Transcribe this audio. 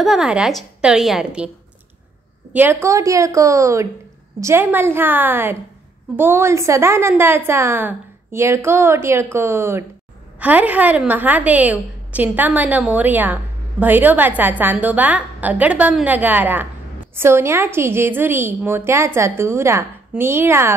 महाराज तळी आरती. येळकोट येळकोट जय मल्हार, बोल सदानंदाचा, येळकोट येळकोट. हर हर महादेव, चिंतामन मोरया, भैरोबाचा चांदोबा अगडबम नगारा, सोन्याची जेजुरी मोत्याचा तुरा, निळा.